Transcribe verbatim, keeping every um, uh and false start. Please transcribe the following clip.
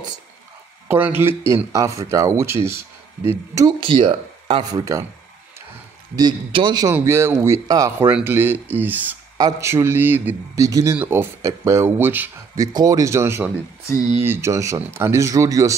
Currently in Africa, which is the Dukia Africa. The junction where we are currently is actually the beginning of Epe, which we call this junction the T junction. And this road you're